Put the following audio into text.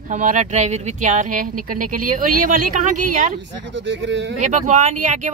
हमारा ड्राइवर भी तैयार है निकलने के लिए। और ये वाली कहाँ गई यार? इसी की तो देख रहे हैं। ये भगवान, ये आगे।